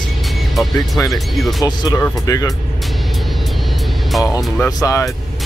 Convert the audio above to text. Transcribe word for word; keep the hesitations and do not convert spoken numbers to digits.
A big planet either closer to the Earth or bigger uh, on the left side.